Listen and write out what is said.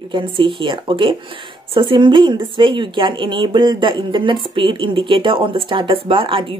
You can see here. Okay, so simply in this way you can enable the internet speed indicator on the status bar and you